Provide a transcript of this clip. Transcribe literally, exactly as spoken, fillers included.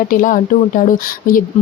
ఇలా అంటూ ఉంటాడు.